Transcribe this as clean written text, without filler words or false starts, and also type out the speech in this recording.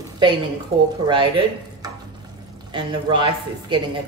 Been incorporated, and the rice is getting a